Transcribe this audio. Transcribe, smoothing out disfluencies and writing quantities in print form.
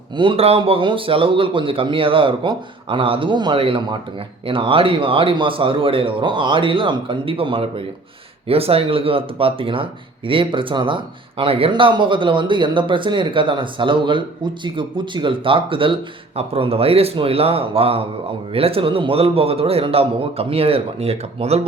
மூன்றாம் போகமும் செலவுகள் கொஞ்சம் கம்மியாக தான் இருக்கும். ஆனால் அதுவும் மழையில் மாட்டுங்க. ஏன்னா ஆடி மாதம் அறுவடையில் வரும். ஆடியில் நம்ம கண்டிப்பாக மழை பெய்யும். விவசாயிங்களுக்கு வந்து பார்த்திங்கன்னா இதே பிரச்சனை தான். ஆனால் இரண்டாம் போகத்தில் வந்து எந்த பிரச்சனையும் இருக்காது. ஆனால் செலவுகள், பூச்சிகள் தாக்குதல், அப்புறம் இந்த வைரஸ் நோயெல்லாம் விளைச்சல் வந்து முதல் போகத்தோட இரண்டாம் போகம் கம்மியாகவே இருக்கும். நீங்கள் முதல்.